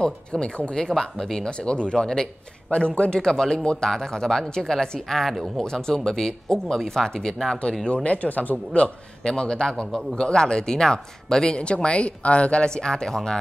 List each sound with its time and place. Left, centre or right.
0.0 s a man's voice: left
0.8 s speech: centre
7.9 s speech: left
8.7 s a man's voice: left